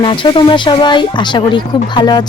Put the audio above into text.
আছো তোমরা সবাই? আশা করি খুব ভালো আছো।